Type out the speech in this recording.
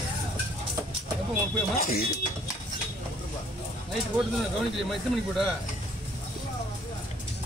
எப்போ போயம்மா? நைட்டு போட்டு நான் கவனிக்கலையம்மா. எத்தனை மணிக்கு போட்டா?